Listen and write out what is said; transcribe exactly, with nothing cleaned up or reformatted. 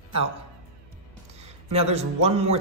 L. Now there's one more